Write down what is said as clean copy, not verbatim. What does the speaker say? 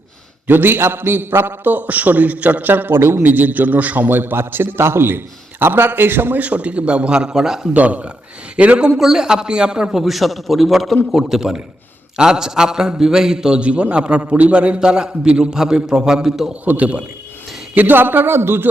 যদি আপনি প্রাপ্ত শরীর চর্চার পরেও নিজের জন্য সময় পাচ্ছেন, তাহলে আপনার এই সময় সঠিক ব্যবহার করা দরকার। এরকম করলে আপনি আপনার ভবিষ্যৎ পরিবর্তন করতে পারেন। আজ আপনার বিবাহিত জীবন আপনার পরিবারের দ্বারা বিরূপভাবে প্রভাবিত হতে পারে, কিন্তু আপনারা দুজন।